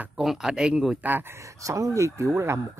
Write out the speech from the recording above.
Con ở đây người ta sống như kiểu là một.